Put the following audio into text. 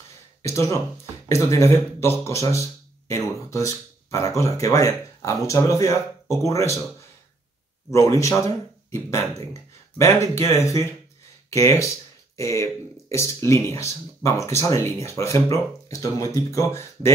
Estos no. Esto tiene que hacer dos cosas en uno. Entonces, para cosas que vayan a mucha velocidad, ocurre eso. Rolling shutter y banding. Banding quiere decir que es líneas. Vamos, que salen líneas. Por ejemplo, esto es muy típico de